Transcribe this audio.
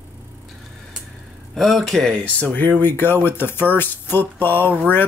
Okay, so here we go with the first football rip.